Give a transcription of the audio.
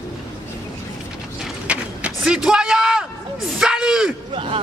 Citoyens, salut!